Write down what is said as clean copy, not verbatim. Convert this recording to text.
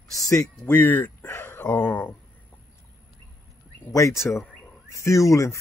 Sick, weird way to fuel and